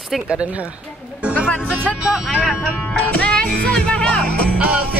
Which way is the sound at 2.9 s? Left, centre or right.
Left.